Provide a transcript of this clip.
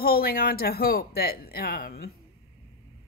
Holding on to hope that